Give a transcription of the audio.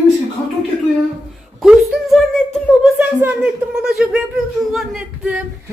Misin? Karton ket o ya. Kostüm zannettim baba, sen zannettim, bana şaka yapıyorsun zannettim.